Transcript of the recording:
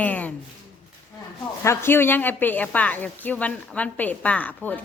น ถ้าคิ้วยังไอเปะไอปะอยู่ คิ้วมันเปะปะโพด